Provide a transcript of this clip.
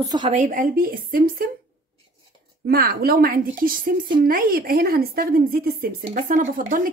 بصوا حبايب قلبي السمسم مع، ولو ما عندكيش سمسم ني يبقى هنا هنستخدم زيت السمسم، بس أنا بفضل لك.